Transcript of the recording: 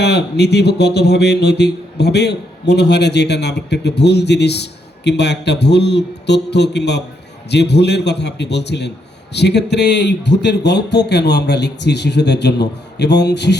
নীতিগতভাবে নৈতিকভাবে মনে হয় না যে এটা না একটা ভুল জিনিস কিংবা একটা ভুল তথ্য কিংবা যে ভুলের কথা আপনি বলছিলেন, সেক্ষেত্রে এই ভূতের গল্প কেন আমরা লিখছি শিশুদের জন্য এবং শিশু।